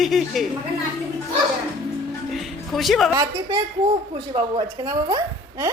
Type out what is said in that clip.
খুশি বাবা, হাতি পেয়ে খুব খুশি বাবু আজকে, না বাবা? হ্যাঁ।